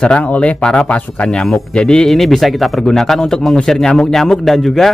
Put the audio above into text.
Serang oleh para pasukan nyamuk. Jadi ini bisa kita pergunakan untuk mengusir nyamuk-nyamuk dan juga